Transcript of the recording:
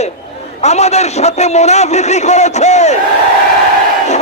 আমাদের সাথে মুনাফিকি করেছে।